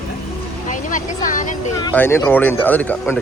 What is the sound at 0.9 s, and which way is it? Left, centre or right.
Speech, left.